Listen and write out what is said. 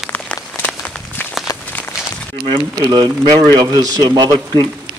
Eller in memory of his mother, Gyld.